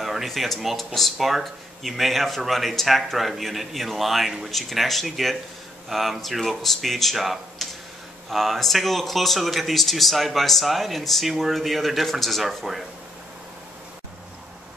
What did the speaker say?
Or anything that's multiple spark, you may have to run a tach drive unit in line, which you can actually get through your local speed shop. Let's take a little closer look at these two side by side and see where the other differences are for you.